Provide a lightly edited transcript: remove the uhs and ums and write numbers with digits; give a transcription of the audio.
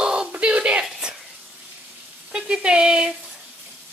Blue lips. Pretty face.